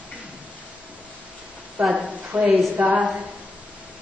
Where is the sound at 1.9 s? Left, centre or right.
Right.